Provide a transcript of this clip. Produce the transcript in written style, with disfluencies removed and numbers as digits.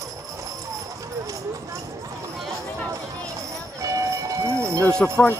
And there's the front